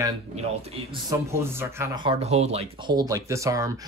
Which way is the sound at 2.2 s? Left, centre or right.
Right.